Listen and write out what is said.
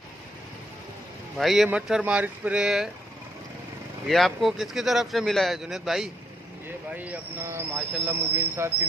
भाई ये मच्छर मार स्प्रे है, ये आपको किसकी तरफ से मिला है जुनैद भाई? ये भाई अपना माशाल्लाह मुबीन साहब की।